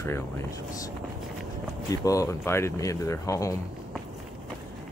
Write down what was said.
Trail Angels. People invited me into their home.